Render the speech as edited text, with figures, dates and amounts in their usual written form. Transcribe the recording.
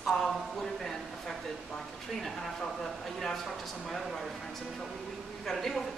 Would have been affected by Katrina. And I felt that, you know, I've talked to some of my other writer friends, and we felt we've got to deal with it.